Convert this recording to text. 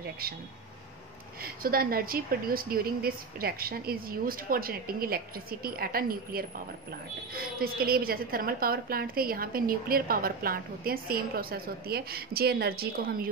Reaction. So the energy produced during this reaction is used for generating electricity at a nuclear power plant. तो इसके लिए भी जैसे thermal power plant थे, यहाँ पे nuclear power plant होते हैं, सेम प्रोसेस होती है। जे एनर्जी को हम